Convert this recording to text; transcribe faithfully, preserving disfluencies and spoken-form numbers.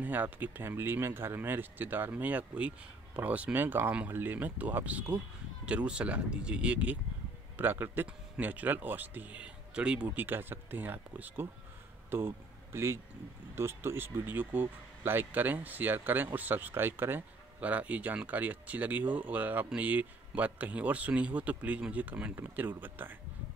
है आपकी फैमिली में, घर में, रिश्तेदार में या कोई पड़ोस में, गांव मोहल्ले में, तो आप इसको ज़रूर सलाह दीजिए। ये एक प्राकृतिक नेचुरल औषधि है, जड़ी बूटी कह सकते हैं आपको इसको। तो प्लीज़ दोस्तों इस वीडियो को लाइक करें, शेयर करें और सब्सक्राइब करें। अगर ये जानकारी अच्छी लगी हो, अगर आपने ये बात कहीं और सुनी हो तो प्लीज़ मुझे कमेंट में ज़रूर बताएं।